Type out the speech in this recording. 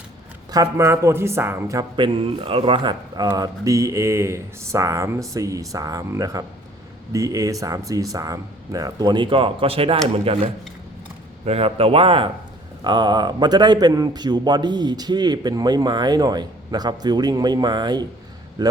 ถัดมาตัวที่ 3 ครับ เป็นรหัสDA 343นะครับ DA 343นะตัวนี้ก็ใช้ได้เหมือนกันนะครับ แต่ว่า มันจะได้เป็นผิว body ที่เป็นไม้ๆหน่อยนะครับ feeling ไม้ๆ